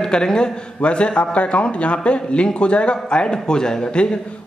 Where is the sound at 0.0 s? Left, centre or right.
Centre.